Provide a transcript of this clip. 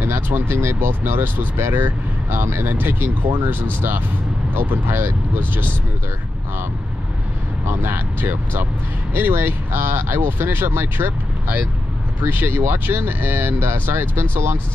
And that's one thing they both noticed was better. And then taking corners and stuff, OpenPilot was just smoother on that too. So anyway, I will finish up my trip. I appreciate you watching, and sorry it's been so long since